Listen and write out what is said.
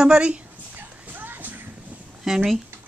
Somebody? Henry?